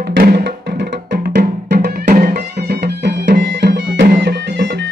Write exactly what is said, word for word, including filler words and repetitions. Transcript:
(no speech)